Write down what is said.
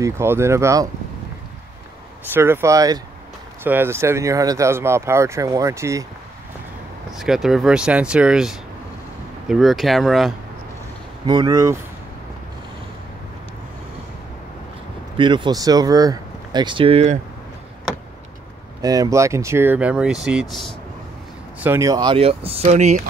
You called in about. Certified, so it has a 7-year, 100,000 mile powertrain warranty. It's got the reverse sensors, the rear camera, moonroof, beautiful silver exterior, and black interior, memory seats, Sony audio.